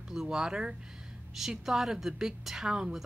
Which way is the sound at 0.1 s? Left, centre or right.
Centre.